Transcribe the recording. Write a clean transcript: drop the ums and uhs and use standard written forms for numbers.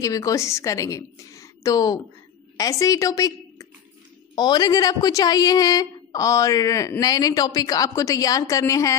की भी कोशिश करेंगे। तो ऐसे ही टॉपिक और अगर आपको चाहिए हैं और नए नए टॉपिक आपको तैयार करने हैं।